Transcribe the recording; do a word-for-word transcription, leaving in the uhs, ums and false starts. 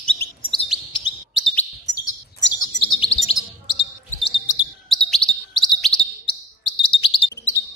(no speech)